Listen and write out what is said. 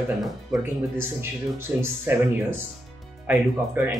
Tanna, working with this institute since 7 years. I look after